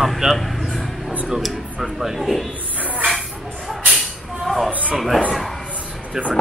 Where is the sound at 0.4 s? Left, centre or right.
Centre.